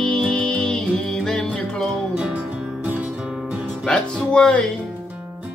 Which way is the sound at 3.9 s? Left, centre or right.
Centre.